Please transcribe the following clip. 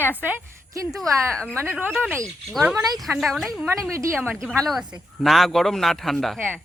আছে, কিন্তু মানে রোদও নেই, গরমও নেই, ঠান্ডাও নেই, মানে মিডিয়াম আর কি, ভালো আছে। না গরম না ঠান্ডা। হ্যাঁ।